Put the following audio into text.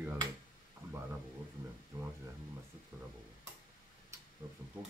가서 한번 알아보고 없으면 중앙시장 한 번만 쓱 돌아보고 없으면.